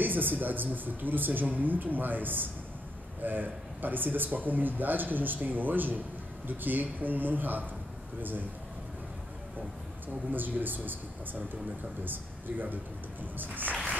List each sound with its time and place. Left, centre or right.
0.0 s speech: right
10.0 s speech: right